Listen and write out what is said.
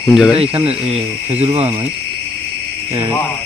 কোন জায়গায়? এখানে খেজুর বাগান হয়।